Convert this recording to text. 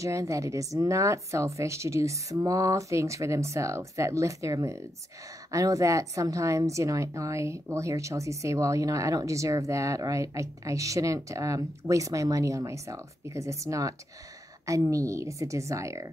That it is not selfish to do small things for themselves that lift their moods. I know that sometimes, you know, I will hear Chelsie say, well, you know, I don't deserve that, or I shouldn't waste my money on myself because it's not a need, it's a desire.